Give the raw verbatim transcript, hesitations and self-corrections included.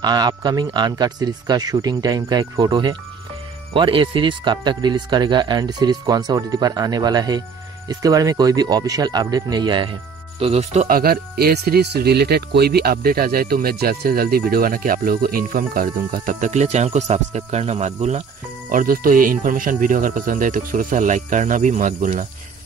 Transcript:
Upcoming uncut series का shooting time का एक फोटो है और ये सीरीज कब तक रिलीज करेगा एंड सीरीज कौन सा O T T पर आने वाला है, इसके बारे में कोई भी ऑफिशियल अपडेट नहीं आया है। तो दोस्तों अगर ये सीरीज रिलेटेड कोई भी अपडेट आ जाए तो मैं जल्द से जल्दी वीडियो बना के आप लोगों को इन्फॉर्म कर दूंगा। तब तक के लिए चैनल को सब्सक्राइब करना मत भूलना और दोस्तों ये इन्फॉर्मेशन वीडियो अगर पसंद आए तो थोड़ा सा लाइक करना भी मत भूलना।